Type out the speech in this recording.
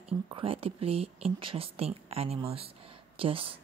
Incredibly interesting animals. Just